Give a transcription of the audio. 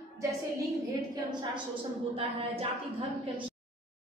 जैसे लिंग भेद के अनुसार शोषण होता है, जाति धर्म के अनुसार।